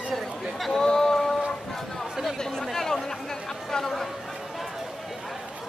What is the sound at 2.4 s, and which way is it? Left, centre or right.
Chatter, centre.